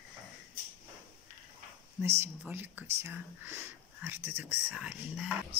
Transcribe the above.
Но символика вся ортодоксальная.